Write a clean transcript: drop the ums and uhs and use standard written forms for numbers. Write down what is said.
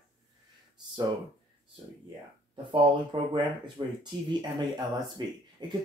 So yeah. The following program is rated TV MA LSB. It